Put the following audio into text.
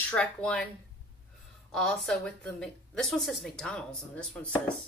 Shrek one. Also with the, this one says McDonald's and this one says